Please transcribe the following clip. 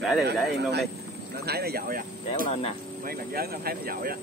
Để đi, để yên luôn đi. Nó thấy nó dội à. Kéo lên nè. Mấy lần giớn nó thấy nó dội á.